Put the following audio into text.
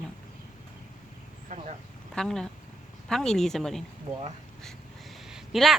พังแล้ว พังแล้ว พังอีหลีซะบ่นี่ บ่ นี่ละ